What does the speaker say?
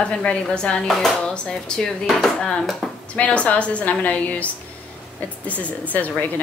Oven ready lasagna noodles. I have two of these tomato sauces, and I'm going to use, it says oregano.